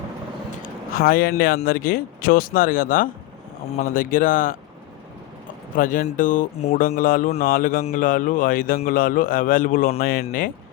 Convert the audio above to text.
Hi అండి అందరికీ. చూస్తున్నారు కదా, మన దగ్గర ప్రజెంట్ 3 అంగుళాలు, 4 అంగుళాలు, 5 అంగుళాలు అవైలబుల్ ఉన్నాయండి.